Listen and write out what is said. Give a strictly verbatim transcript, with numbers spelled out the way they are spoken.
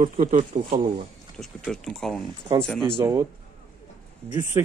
Төрткө төрттүн калыңы. Төрткө төрттүн калыңы. Канский завод. Жүз.